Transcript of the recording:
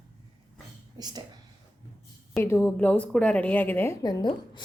ಇಷ್ಟೇ. ಇದು ಬ್ಲೌಸ್ ಕೂಡ ರೆಡಿಯಾಗಿದೆ ನಂದು.